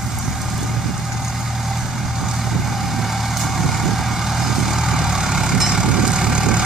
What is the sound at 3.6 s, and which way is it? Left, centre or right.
Vehicle, centre.